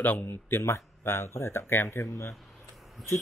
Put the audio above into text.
Đồng tiền mặt và có thể tặng kèm thêm chút.